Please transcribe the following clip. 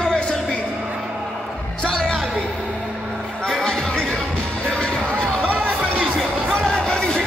Vez el beat. Sale Albi. No la desperdicie, no la desperdicie.